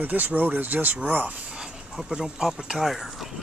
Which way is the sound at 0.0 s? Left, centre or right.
Right.